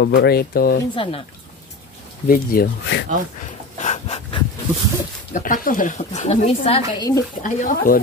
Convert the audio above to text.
Paborito Kinsa na? Video. Oh. Gapato na na misa kay init kayo.